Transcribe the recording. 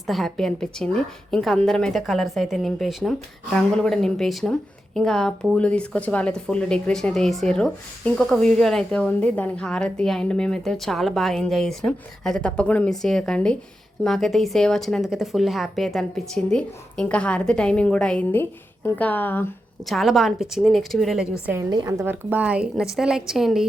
Happy అనిపించింది. ఇంకా అందరం అయితే కలర్స్ అయితే నింపేసినాం, రంగులు కూడా నింపేసినాం. ఇంకా పూలు తీసుకొచ్చి వాళ్ళైతే ఫుల్ డెకరేషన్ అయితే చేసారు. ఇంకొక వీడియోలో అయితే ఉంది, దానికి హారతి అండ్ మేమైతే చాలా బాగా ఎంజాయ్ చేసినాం. అయితే తప్పకుండా మిస్ చేయకండి. మాకైతే ఈ సేవ వచ్చినందుకైతే ఫుల్ హ్యాపీ అయితే అనిపించింది. ఇంకా హారతి టైమింగ్ కూడా అయింది. ఇంకా చాలా బాగా అనిపించింది. నెక్స్ట్ వీడియోలో చూసేయండి. అంతవరకు బాయ్. నచ్చితే లైక్ చేయండి.